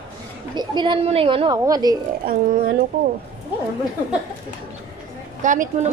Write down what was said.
Bilhan mo na yung ano. Ako nga, di, ang ano ko. Gamit mo na.